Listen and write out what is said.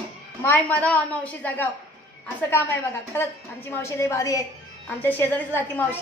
My मराव आणि मावशी जगाव असं काम आहे बघा. खरंच आमची मावशी लई भारी आहे, आमच्या शेजारीच राहते मावशी.